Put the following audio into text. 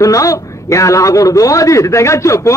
ఎలాగుండదో అది విధంగా చెప్పు.